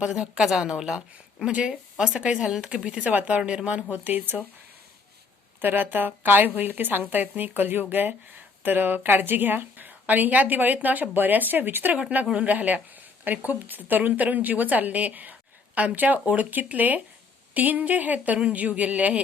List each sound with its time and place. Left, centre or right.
0.0 s a woman's voice: centre
3.0 s speech: right
3.9 s a woman's voice: right
5.5 s a woman's voice: right
11.9 s a woman's voice: right